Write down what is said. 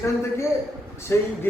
এখান থেকে সেই।